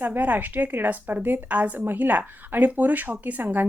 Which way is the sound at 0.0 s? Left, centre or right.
Right.